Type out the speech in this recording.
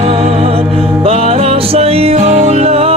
Para sa'yo.